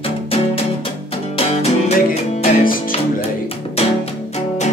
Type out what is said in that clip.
You make it and it's too late.